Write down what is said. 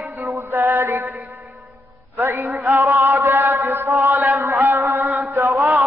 مثل ذلك، فإن أرادا فصالا عن تراض.